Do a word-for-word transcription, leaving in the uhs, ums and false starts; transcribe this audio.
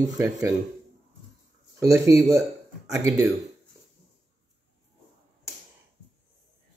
Question. So let's see what I can do.